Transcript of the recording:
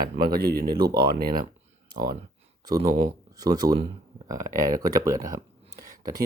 มันก็จะอยู่ในรูป on เนี่ยนะครับ on 0600แอร์ก็จะเปิดนะครับ แต่ที่